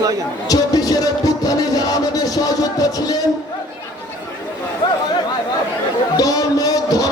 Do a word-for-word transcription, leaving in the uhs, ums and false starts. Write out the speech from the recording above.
চব্বিশের অভ্যুত্থানে যারা আমাদের সহযোদ্ধা ছিলেন, দল, মত, ধর্ম।